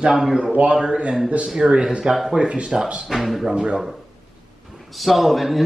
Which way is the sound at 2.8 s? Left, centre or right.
Centre.